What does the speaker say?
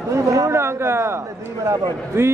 पूर्ण अङ्क। 2 बराबर। 2।